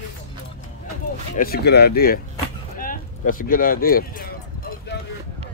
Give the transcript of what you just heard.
That's a good idea. That's a good idea.